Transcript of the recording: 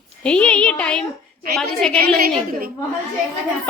ఎయ్యి ఎయ్యి, టైం 10 సెకండ్లు ఉంది.